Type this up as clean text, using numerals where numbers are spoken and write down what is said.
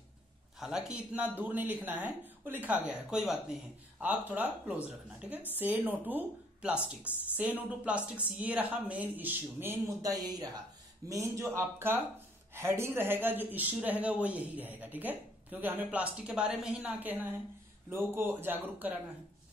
हालांकि इतना दूर नहीं लिखना है, वो लिखा गया है, कोई बात नहीं है, आप थोड़ा क्लोज रखना, ठीक है। Say no to plastics, say no to plastics, ये रहा main issue, main मुद्दा यही रहा। मेन जो आपका हेडिंग रहेगा, जो इश्यू रहेगा वो यही रहेगा, ठीक है, क्योंकि हमें प्लास्टिक के बारे में ही ना कहना है, लोगों को जागरूक कराना है।